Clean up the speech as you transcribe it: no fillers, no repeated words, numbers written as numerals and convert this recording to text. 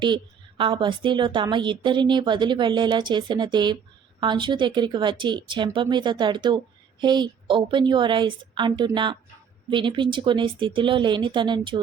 ఆ బస్తీలో తమ ఇద్దరినీ వదిలి వెళ్లేలా చేసిన దేవ్ అంశు దగ్గరికి వచ్చి చెంప మీద తడుతూ hey open your eyes అంటున్నా వినిపించుకునే స్థితిలో లేని తనను.